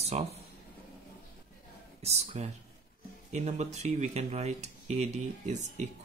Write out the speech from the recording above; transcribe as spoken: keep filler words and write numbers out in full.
Of square. In number three we can write A D is equal.